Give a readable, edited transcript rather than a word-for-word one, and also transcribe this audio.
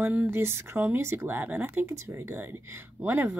On this Chrome Music Lab, and I think it's very good. One of